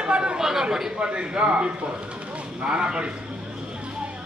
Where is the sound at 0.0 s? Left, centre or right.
Right.